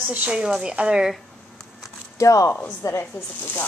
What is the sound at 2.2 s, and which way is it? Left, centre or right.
Speech, left.